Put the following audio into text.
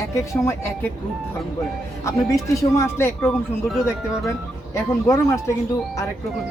এক এক সময় এক এক রূপ ধারণ করে। আপনি বৃষ্টির সময় আসলে একরকম সৌন্দর্য দেখতে পারবেন, এখন গরম আসলে কিন্তু আরেক রকম।